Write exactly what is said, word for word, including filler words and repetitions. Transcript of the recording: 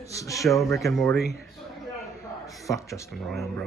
Show, Rick and Morty. Fuck Justin Roiland, bro.